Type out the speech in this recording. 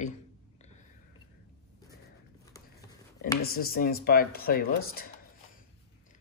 And this is the inspired playlist.